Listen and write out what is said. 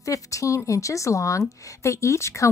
15 inches long. They each come